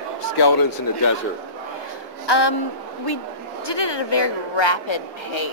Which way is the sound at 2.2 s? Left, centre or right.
Left.